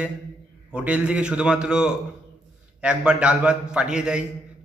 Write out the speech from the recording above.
Hotel থেকে শুধুমাত্র একবার ডাল ভাত পাঠিয়ে দেয়।